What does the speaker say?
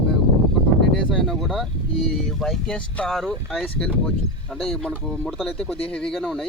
ఒక 20 డేస్ అయినా కూడా ఈ వైకే స్టార్ ఐస్కి వెళ్ళిపోవచ్చు. అంటే మనకు ముడతలు అయితే కొద్దిగా హెవీగానే ఉన్నాయి.